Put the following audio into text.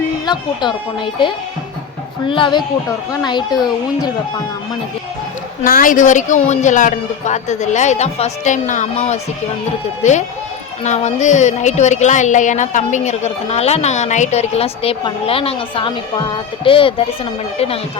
ஃபுல்லாக கூட்டம் இருக்கும். நைட்டு ஃபுல்லாகவே கூட்டம் இருக்கும். நைட்டு ஊஞ்சல் வைப்பாங்க அம்மனுக்கு. நான் இது வரைக்கும் ஊஞ்சல் ஆடுனது பார்த்ததில்ல. இதான் ஃபஸ்ட் டைம் நான் அமாவாசைக்கு வந்திருக்கிறது. நான் வந்து நைட்டு வரைக்கும்லாம் இல்லை, ஏன்னா தம்பிங்க இருக்கிறதுனால நாங்கள் நைட்டு வரைக்கும்லாம் ஸ்டே பண்ணல. நாங்கள் சாமி பார்த்துட்டு தரிசனம் பண்ணிட்டு நாங்கள்.